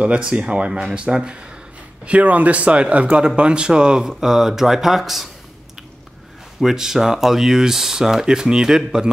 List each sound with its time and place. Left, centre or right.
0.0 s speech: right
2.0 s speech: right; by 5.3 s centre
6.6 s speech: centre